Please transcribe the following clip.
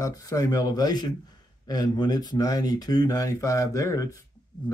The same elevation, and when it's 92, 95 there, it's